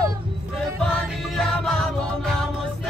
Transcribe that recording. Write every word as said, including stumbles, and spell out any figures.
Стефанія, мамо, мамо.